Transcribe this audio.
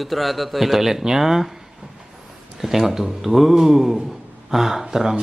Ini toiletnya. Kita tengok tuh. Tuh. Ah, terang.